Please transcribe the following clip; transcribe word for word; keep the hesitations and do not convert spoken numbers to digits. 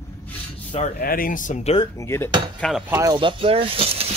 Start adding some dirt and get it kind of piled up there.